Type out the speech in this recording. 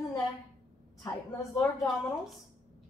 The neck, tighten those lower abdominals.